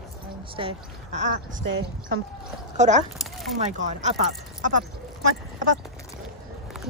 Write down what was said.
Stay. Stay. Come. Koda. Oh my God. Up, up. Up, up. Come on. Up, up.